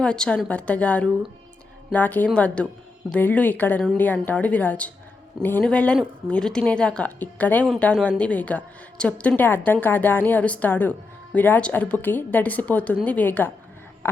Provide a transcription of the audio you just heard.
వచ్చాను భర్తగారు. నాకేం వద్దు, వెళ్ళు ఇక్కడ నుండి అంటాడు విరాజ్. నేను వెళ్ళను, మీరు తినేదాకా ఇక్కడే ఉంటాను అంది వేగ. చెప్తుంటే అర్థం కాదా అని అరుస్తాడు. విరాజ్ అరుపుకి దడిసిపోతుంది వేగ.